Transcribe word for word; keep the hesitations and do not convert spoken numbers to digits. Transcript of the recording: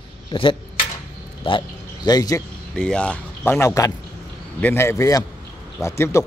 Được hết. Đấy, dây chiếc thì à, bác nào cần liên hệ với em và tiếp tục.